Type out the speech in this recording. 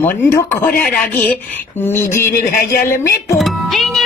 মন্দ করার আগে নিজের ভেজাল মেপো।